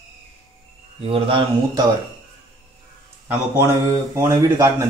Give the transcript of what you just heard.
இவர் தான் மூத்தவர். நம்ம போன வீடு காட்டின.